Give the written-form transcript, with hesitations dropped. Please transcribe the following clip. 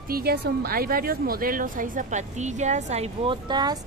Hay varios modelos, hay zapatillas, hay botas.